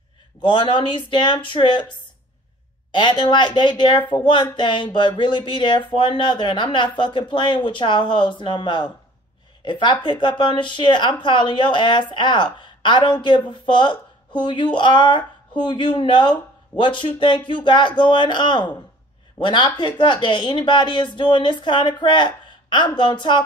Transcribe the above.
Going on these damn trips, acting like they there for one thing, but really be there for another. And I'm not fucking playing with y'all hoes no more. If I pick up on the shit, I'm calling your ass out. I don't give a fuck who you are, who you know, what you think you got going on. When I pick up that anybody is doing this kind of crap, I'm going to talk.